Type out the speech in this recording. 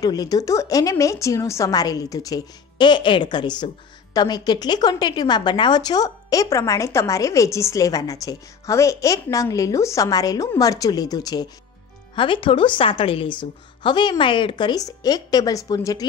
લીધું હતું, એને મેં ઝીણું સમારી લીધું છે, એ એડ કરીશું. તમે કેટલી ક્વોન્ટિટીમાં બનાવો છો એ પ્રમાણે તમારે વેજીસ લેવાના છે. હવે એક નંગ લીલું સમારેલું મરચું લીધું છે. હવે થોડું સાંતળી લઈશું. હવે એમાં એડ કરીશ 1 ટેબલ સ્પૂન જેટલી.